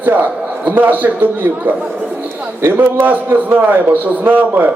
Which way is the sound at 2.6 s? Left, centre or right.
Right.